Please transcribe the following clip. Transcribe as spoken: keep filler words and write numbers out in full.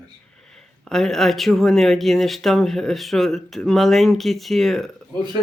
А, а чого не одінеш? Там е, що т- маленькі ці. Оце.